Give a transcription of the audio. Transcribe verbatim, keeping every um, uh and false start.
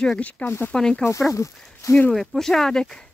Jak říkám, ta panenka opravdu miluje pořádek.